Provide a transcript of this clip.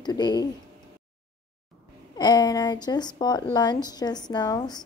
Today. And I just bought lunch just now.